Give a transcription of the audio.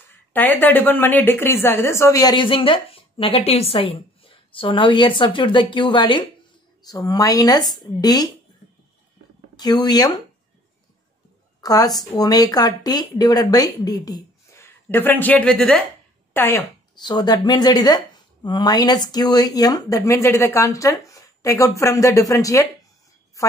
டயத்தை depend பண்ணி degrees ஆகுது. So we are using the negative sign. So now here substitute the Q value. So minus d QM cos omega t divided by dt. Differentiate with the time. So that means it is a minus QM, that means it is a constant. Take out from the differentiate.